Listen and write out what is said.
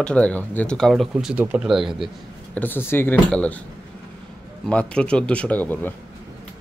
দেখো, যেহেতু কালোটা খুলছি দোপাট্টাটা দেখা দিই। এটা হচ্ছে sea green colour, মাত্র 1400 টাকা পড়বে।